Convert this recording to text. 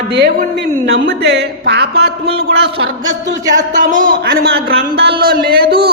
దేవుణ్ణి నమ్మితే పాపాత్ములను కూడా స్వర్గస్థులు చేస్తాము అని మా గ్రంథాల్లో లేదు.